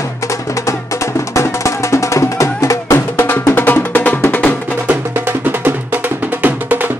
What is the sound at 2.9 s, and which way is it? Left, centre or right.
Music, left.